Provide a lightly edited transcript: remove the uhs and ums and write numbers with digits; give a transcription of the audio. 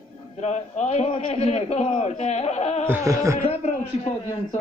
Ojej, Chodź, Klimek, chodź. Zabrał ci podium, co?